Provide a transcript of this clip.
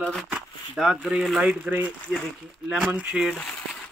Dark grey, light grey, ये देखिए lemon shade.